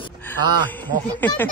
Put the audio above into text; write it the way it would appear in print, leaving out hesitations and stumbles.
ആ, നോക്കാം.